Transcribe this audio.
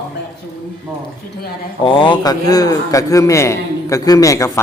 80 บ่ สุเทือได้ อ๋อก็คือแม่ก็ฝัน